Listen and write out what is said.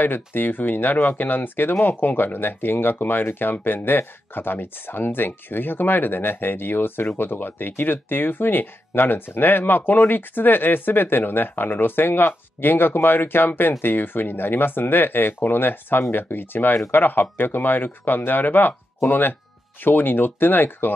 イルっていう風になるわけなんですけども、今回のね、減額マイルキャンペーンで片道3900マイルでね、利用することができるっていう風になるんですよね。まあ、この理屈で、全てのね、路線が減額マイルキャンペーンっていう風になりますんで、このね、301マイルから800マイル区間であれば、このね、表に載ってない区間。